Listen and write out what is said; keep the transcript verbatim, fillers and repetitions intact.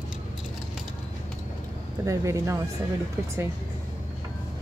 But they're really nice, they're really pretty.